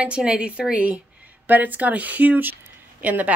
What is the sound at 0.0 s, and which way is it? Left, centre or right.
A woman's voice, centre.